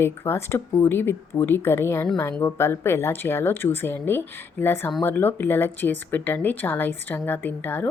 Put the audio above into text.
Breakfast puri with puri curry and mango pulp ఎలా చేయాలో చూసేయండి. ఇలా సమ్మర్లో పిల్లలకు చేసి పెట్టండి, చాలా ఇష్టంగా తింటారు.